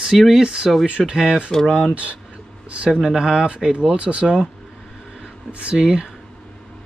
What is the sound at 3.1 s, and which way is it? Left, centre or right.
Speech, centre.